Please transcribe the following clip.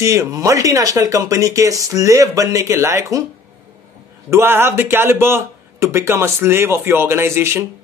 Multinational company के slave बनने के लायक हूं? Do I have the caliber to become a slave of your organization?